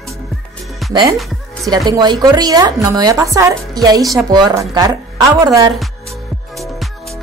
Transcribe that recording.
¿Ven? Si la tengo ahí corrida, no me voy a pasar y ahí ya puedo arrancar a bordar.